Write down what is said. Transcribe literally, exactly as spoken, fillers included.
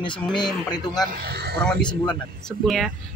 Ini semua memperhitungkan kurang lebih sebulan. Sebulan ya.